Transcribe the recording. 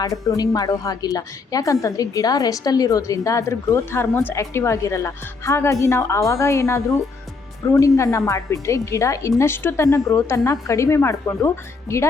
Pruning ಮಾಡೋ ಹಾಗಿಲ್ಲ. ಯಾಕಂತಂದರೆ ಗಿಡ ರೆಸ್ಟಲ್ಲಿರೋದ್ರಿಂದ ಅದ್ರ growth hormones active ಆಗಿರಲ್ಲ. ಹಾಗಾಗಿ ನಾವು ಆವಾಗ ಏನಾದರೂ ಪ್ರೂನಿಂಗನ್ನು ಮಾಡಿಬಿಟ್ರೆ ಗಿಡ ಇನ್ನಷ್ಟು ತನ್ನ ಗ್ರೋತನ್ನು ಕಡಿಮೆ ಮಾಡಿಕೊಂಡು ಗಿಡ.